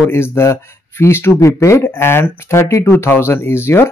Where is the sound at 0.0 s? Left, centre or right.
Left.